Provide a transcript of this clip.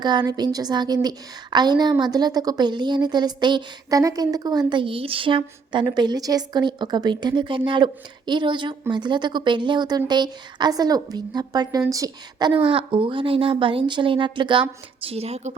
అనిపించసాగింది. అయినా మధులతకు పెళ్ళి అని తెలిస్తే తనకెందుకు అంత ఈర్ష్య? తను పెళ్లి చేసుకుని ఒక బిడ్డను కన్నాడు. ఈరోజు మధులతకు పెళ్ళి అవుతుంటే అసలు విన్నప్పటి నుంచి తను ఆ ఊహనైనా భరించలేనట్లుగా చిరాకు.